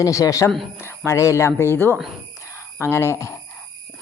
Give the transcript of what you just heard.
അതിന് ശേഷം മഴയെല്ലാം പെയ്തു. അങ്ങനെ.